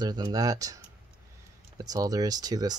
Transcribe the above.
Other than that, that's all there is to this.